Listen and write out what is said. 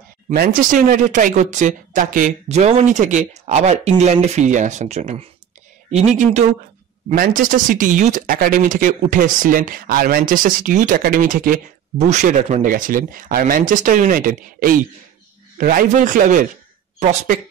Manchester United try করছে তাকে Germany থেকে আবার ইংল্যান্ডে ফিরিয়ে আনার জন্য। ইনি কিন্তু Manchester city youth academy থেকে উঠে এসেছিলেন, আর Manchester city youth academy থেকে বরুশিয়া ডর্টমুন্ডে গেছিলেন। আর ম্যানচেস্টার ইউনাইটেড এই রাইভাল ক্লাবের প্রসপেক্ট।